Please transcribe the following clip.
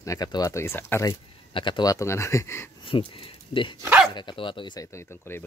Nakakatuwa tong isa. Aray, nakakatuwa tong ano. Hindi, nakakatuwa tong isa itong kulay.